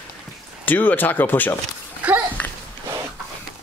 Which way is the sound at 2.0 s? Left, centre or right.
Centre.